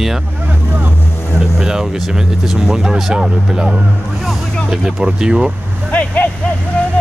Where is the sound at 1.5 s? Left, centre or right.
Centre.